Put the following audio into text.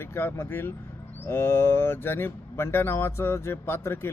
मालिकामधील ज्यांनी बंड्या नावाचं जे पात्र केलं.